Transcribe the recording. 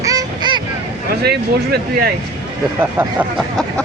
বসবে, তুই আয়।